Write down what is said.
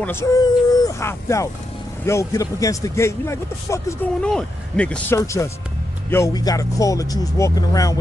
On us, hopped out. Yo, get up against the gate. We like, what the fuck is going on? Niggas search us. Yo, we got a call that you was walking around with.